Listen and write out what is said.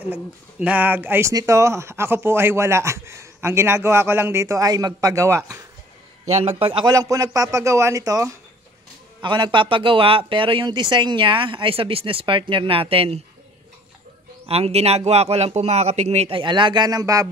Nag-ayos nito, ako po ay wala. Ang ginagawa ko lang dito ay magpagawa. Yan, ako lang po nagpapagawa nito. Ako nagpapagawa, pero yung design niya ay sa business partner natin. Ang ginagawa ko lang po mga kapigmate ay alaga ng baboy.